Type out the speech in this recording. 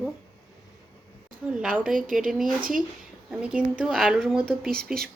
লাউটাকে কেটে নিয়েছি আমি, কিন্তু আলুর মতো পিস পিস।